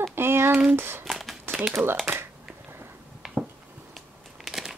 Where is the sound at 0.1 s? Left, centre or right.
Right.